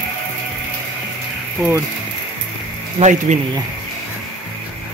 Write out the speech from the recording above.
और लाइट भी नहीं है।